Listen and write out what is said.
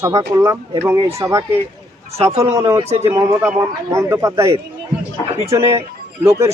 সভা করলাম এবং এই সভাকে সফল মনে হচ্ছে যে মমতা বন্দ্যোপাধ্যায়ের পিছনে লোকের।